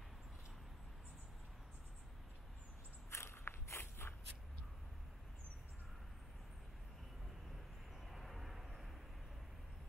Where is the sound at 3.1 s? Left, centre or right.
Left.